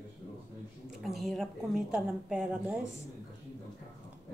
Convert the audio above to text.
Ang hirap kumita ng pera, guys.